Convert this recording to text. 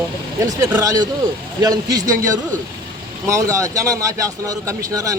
Inspector రాలేదు, వీళ్ళని తీసి దెంగారు, మామూలుగా జనాన్ని ఆపేస్తున్నారు కమిషనర్ అని.